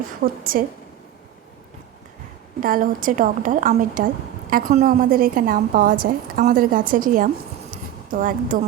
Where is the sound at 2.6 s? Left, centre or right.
Right.